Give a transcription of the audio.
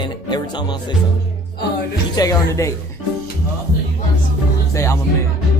Every time I say something. Oh, no. You take her on a date. Say I'm a man.